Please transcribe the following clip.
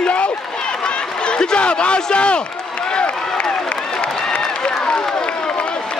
Yo. Good job, Aisha.